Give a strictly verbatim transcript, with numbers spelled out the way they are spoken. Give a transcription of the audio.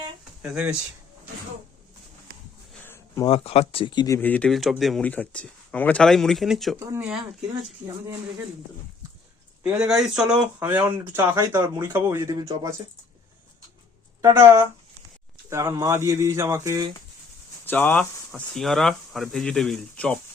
এসে গেছি। মা খাচ্ছে কি দিয়ে? ভেজিটেবল চপ দিয়ে মুড়ি খাচ্ছে। আমাকে ছাড়াই মুড়ি খেয়ে নিচ্ছ? তোর নিয়ে কি আছে কি, আমি তো এনে রেখে দিলাম তো। ঠিক আছে গাইস, চলো আমি এখন একটু চা খাই, তারপর মুড়ি খাবো, ভেজিটেবল চপ আছে। টাটা। তা এখন মা দিয়ে দিয়েছে আমাকে চা আর সিঙ্গারা আর ভেজিটেবল চপ।